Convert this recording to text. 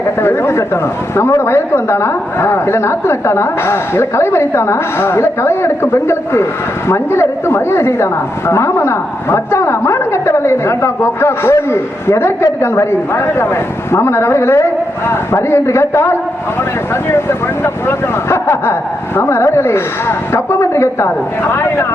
கட்ட வேண்டும்? கட்டணும். நம்மளோட வயலுக்கு வந்தானா, இல்ல நாத்து நட்டானா, இல்ல களை பறித்தானா, இல்ல களை எடுக்கும் பெண்களுக்கு மஞ்சள் அரைத்து மரியாதை செய்தானா, மாமனா மச்சானா, மானம் கட்ட வெள்ளையனே. வேண்டாம் கொக்கா கோழி. எதை கேட்டுக்கான் வரி? மாமனார் அவர்களே, வரி என்று கேட்டால் சரீரத்தை கொண்ட புழக்கணும். மாமனார் அவர்களே, கப்பம் என்று கேட்டால். வாயில.